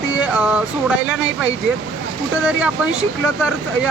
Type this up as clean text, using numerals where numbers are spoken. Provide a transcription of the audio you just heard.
ते सोडायला नाही पाहिजेत. कुठंतरी आपण शिकलो तर.